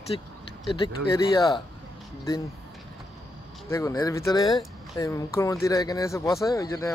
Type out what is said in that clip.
Area দিন। দেখুন এর ভিতরে এই মুখ্যমন্ত্রীরা এখানে এসে বসে, ওই জন্য।